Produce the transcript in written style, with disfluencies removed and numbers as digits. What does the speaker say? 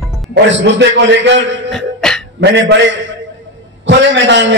और इस मुद्दे को लेकर मैंने बड़े खुले मैदान में।